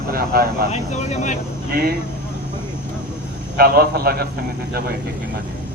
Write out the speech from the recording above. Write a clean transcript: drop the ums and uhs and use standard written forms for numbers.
हा आहे माझा की कालवा सल्लागार समितीच्या बैठकीमध्ये.